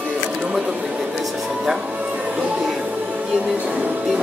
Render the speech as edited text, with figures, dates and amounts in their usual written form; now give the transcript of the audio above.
Del kilómetro 33 hacia allá, donde tienen